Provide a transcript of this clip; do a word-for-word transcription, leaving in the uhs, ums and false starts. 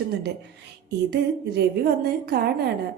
ന്നുണ്ട്. ഇത് രവി വന്ന് കാണാണ്.